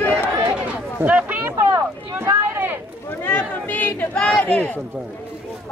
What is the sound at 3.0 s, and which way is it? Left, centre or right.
Speech, left.